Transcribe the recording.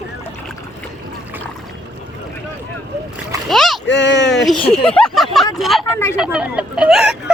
এই।